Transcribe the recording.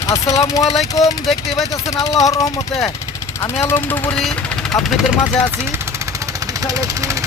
আসসালামু আলাইকুম। দেখতে পাইতেছেন আল্লাহর রহমতে আমি আলম ডুবুরি আপনাদের মাঝে আছি। বিশাল একটি